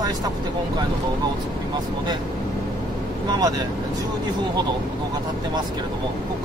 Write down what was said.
えしたくて今回の動画を作りますので、今まで12分ほど動画経ってますけれども、ここ